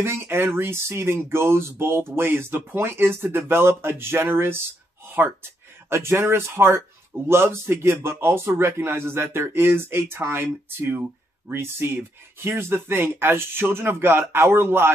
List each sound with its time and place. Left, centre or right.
0.0 s a man's voice: right
5.9 s a man's voice: right